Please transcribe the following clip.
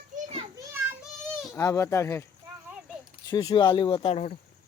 આ બતાડ હેડ, શું શું આલ્યું બતાડ હેડ.